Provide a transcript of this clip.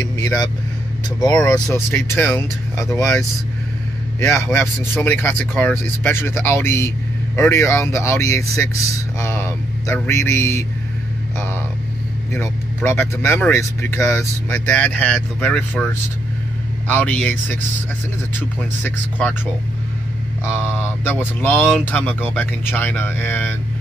Meet up tomorrow, so stay tuned. Otherwise, yeah, we have seen so many classic cars, especially the Audi. Earlier on, the Audi A6, that really, brought back the memories, because my dad had the very first Audi A6. I think it's a 2.6 Quattro. That was a long time ago back in China, and